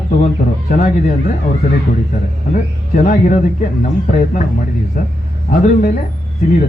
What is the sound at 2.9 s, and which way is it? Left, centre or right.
Speech, left.